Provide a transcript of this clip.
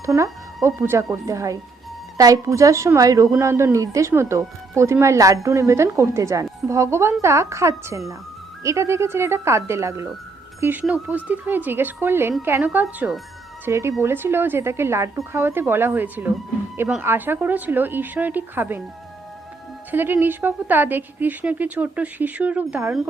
প্রার্থনা ও পূজা করতে হয়। তাই পূজার সময় রঘুনন্দন নির্দেশ মতো প্রতিমায় লাড্ডু নিবেদন করতে যান। ভগবান তা খাচ্ছেন না। এটা দেখে ছেলেটা কাঁদতে লাগলো। কৃষ্ণ উপস্থিত হয়ে জিজ্ঞেস করলেন, কেন কাঁদছ? ছেলেটি বলেছিল যে তাকে লাড্ডু খাওয়াতে বলা হয়েছিল এবং আশা করেছিল ঈশ্বর এটি খাবেন। ছেলেটির নিষ্পাপতা দেখে কৃষ্ণ একটি ছোট্ট শিশুর রূপ ধারণ।